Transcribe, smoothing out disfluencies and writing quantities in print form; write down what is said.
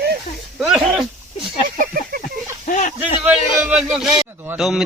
તો.